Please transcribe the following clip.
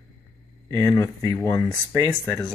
And with the one space that is